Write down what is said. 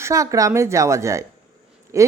গ্রামে যাওয়া যায়। এই।